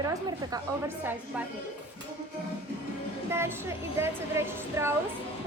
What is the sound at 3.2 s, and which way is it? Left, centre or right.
A woman's voice, centre.